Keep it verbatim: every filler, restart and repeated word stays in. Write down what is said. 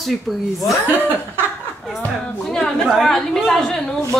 Surprise. Kounya, li met ajenou.